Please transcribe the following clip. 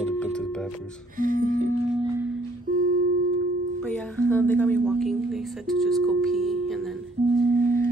To put this backwards. But yeah, they got me walking. They said to just go pee and then.